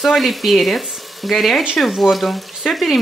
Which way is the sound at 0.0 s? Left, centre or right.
Centre.